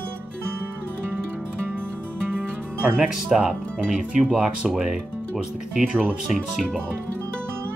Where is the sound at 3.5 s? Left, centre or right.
Centre.